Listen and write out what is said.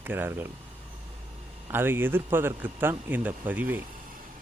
இருக்கிறார்கள். அதை எதிர்ப்பதற்குத்தான் இந்த பதிவே.